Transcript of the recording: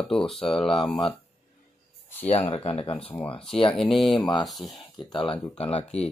Selamat siang rekan-rekan semua. Siang ini masih kita lanjutkan lagi.